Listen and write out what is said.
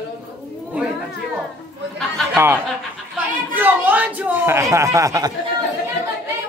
Uy, está chivo. Ah. ¡Tío Moncho!